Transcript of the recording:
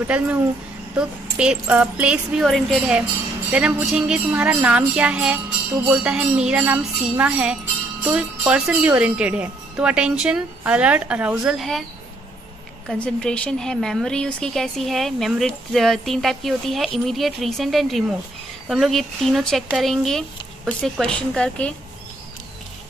Hospital में हूँ, तो प्लेस भी ओरिएंटेड है। Then हम पूछेंगे तुम्हारा नाम क्या है, तो वो बोलता है मेरा नाम सीमा है, तो पर्सन भी ओरिएंटेड है। तो attention, alert, arousal है, कंसंट्रेशन है, मेमोरी उसकी कैसी है। मेमोरी तीन टाइप की होती है, immediate, recent and remote. तो हम लोग ये तीनों चेक करेंगे उससे क्वेश्चन करके।